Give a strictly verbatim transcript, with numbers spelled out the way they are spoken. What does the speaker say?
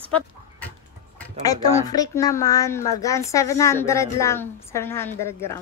Itong freak naman, magaan, seven hundred lang. seven hundred grams.